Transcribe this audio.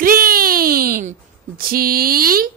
Green. G.